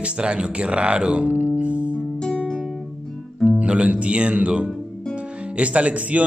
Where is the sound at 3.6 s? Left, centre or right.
Right.